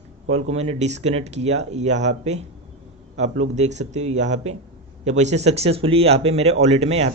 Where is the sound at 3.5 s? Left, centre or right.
Right.